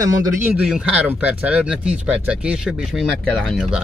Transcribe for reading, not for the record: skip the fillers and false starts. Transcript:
Nem mondod, hogy induljunk 3 perccel előbb, ne 10 perccel később, és még meg kell állni az.